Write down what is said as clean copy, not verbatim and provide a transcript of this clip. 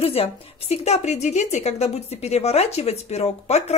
Друзья, всегда определите, когда будете переворачивать пирог, по